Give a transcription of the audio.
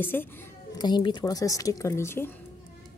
इसे कहीं भी थोड़ा सा स्टिक कर लीजिए।